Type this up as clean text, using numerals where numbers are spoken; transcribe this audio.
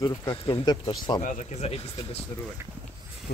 Sznurówka, którą deptasz sam. A takie zajebiste bez sznurówek.